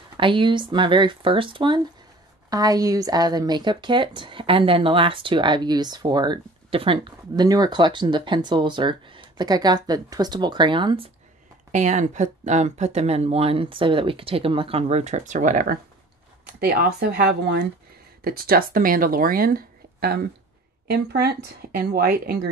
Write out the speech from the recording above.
I used my very first one I use as a makeup kit, and then the last two I've used for different, the newer collections of pencils, or like I got the twistable crayons and put them in one so that we could take them like on road trips or whatever. They also have one that's just the Mandalorian imprint in white and green.